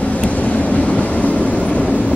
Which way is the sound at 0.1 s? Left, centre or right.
Left.